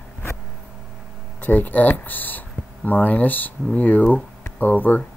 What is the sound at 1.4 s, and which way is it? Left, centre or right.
Speech, left.